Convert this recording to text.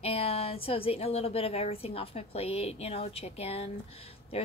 And so I was eating a little bit of everything off my plate, you know, chicken. There